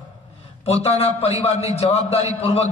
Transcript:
પોતાના પરિવારની જવાબદારી પૂર્વક.